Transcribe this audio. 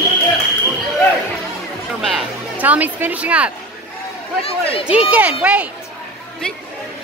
Tell him he's finishing up. Quickly. Deacon, wait.